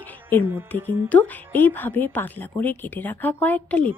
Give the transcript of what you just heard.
এর মধ্যে কিন্তু এইভাবে পাতলা করে কেটে রাখা কয়েকটা।